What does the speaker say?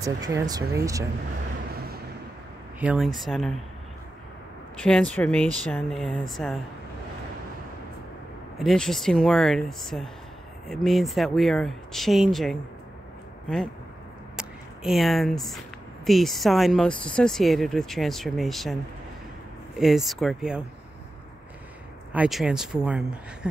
Of transformation. Healing Center. Transformation is an interesting word. It means that we are changing, right? And the sign most associated with transformation is Scorpio. I transform.